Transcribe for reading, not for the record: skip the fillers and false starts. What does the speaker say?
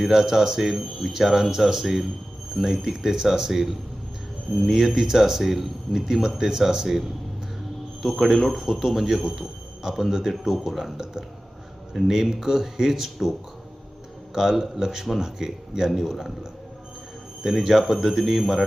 शरीराचा असेल, विचारांचा असेल, नैतिकतेचा असेल, नियतीचा असेल, नीतिमत्तेचा असेल, तो कडेलोट होतो म्हणजे होतो, आपण जर ते टोक ओलांडलं तर. नेमकं हेच टोक काल लक्ष्मण हाके यांनी ओलांडलं. त्यांनी ज्या पद्धतीने मराठी